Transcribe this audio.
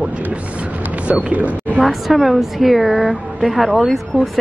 Juice. So cute. Last time I was here, they had all these cool